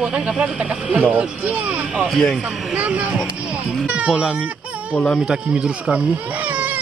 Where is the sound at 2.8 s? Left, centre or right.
Right.